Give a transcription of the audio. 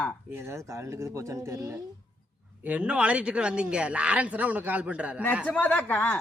ஏதாவது கலந்துக்குது போச்சான்னு தெரியல. என்ன வளரிட்டு இருக்க வந்தீங்க? லாரன்ஸ் உனக்கு கால் பண்றாரு. நிஜமாதாக்கா.